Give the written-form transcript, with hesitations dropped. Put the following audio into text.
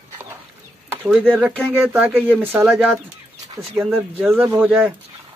थोड़ी देर रखेंगे ताकि ये मसाला जात इसके अंदर जज़ब हो जाए।